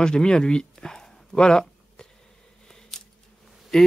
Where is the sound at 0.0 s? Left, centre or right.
Centre.